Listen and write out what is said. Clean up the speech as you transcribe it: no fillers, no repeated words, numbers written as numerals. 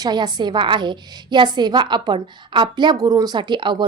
या सेवा आहे, या सेवा आपण आपल्या गुरूंसाठी.